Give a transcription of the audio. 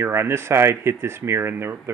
On this side, hit this mirror in the